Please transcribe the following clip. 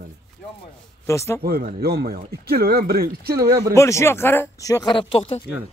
Do'stim. Qo'y mana, yonma-yon. Ikkalovi ham birinchi, ikkalovi ham birinchi. Bo'ldi, shu yoqqa qara, shu yoqqa qarab to'xta. Yana.